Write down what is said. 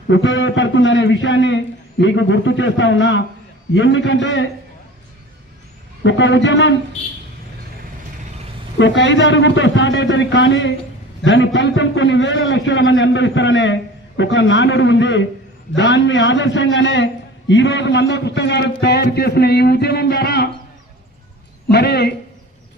ఉపయోగపడుతుందనే విషయాన్ని మీకు గుర్తు చేస్తా ఉన్నా. ఎందుకంటే ఒక ఉద్యమం ఒక ఐదారుగురితో స్టార్ట్ అవుతుంది, కానీ దాని ఫలితం కొన్ని వేల లక్షల మంది అనుభవిస్తారనే ఒక నానుడు ఉంది. దాన్ని ఆదర్శంగానే ఈ రోజు మందకృష్ణ గారు తయారు చేసిన ఈ ఉద్యమం ద్వారా మరి.